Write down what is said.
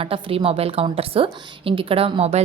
Free mobile counters. ఇంక ఇక్కడ mobile.